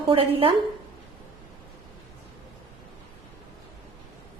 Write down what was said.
করে দিলাম।